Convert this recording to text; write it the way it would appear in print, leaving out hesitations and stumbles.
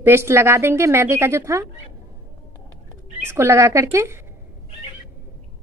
Paste लगा देंगे मैदे का जो था, इसको लगा करके।